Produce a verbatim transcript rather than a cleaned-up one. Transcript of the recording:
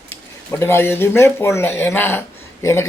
But நான் எதுவுமே போடல. ஏன்னா எனக்கு.